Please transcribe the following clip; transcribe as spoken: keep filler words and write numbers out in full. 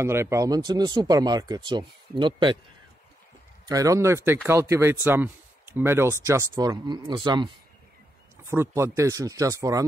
Unripe almonds in the supermarket, so not bad. I don't know if they cultivate some meadows just for some fruit plantations just for.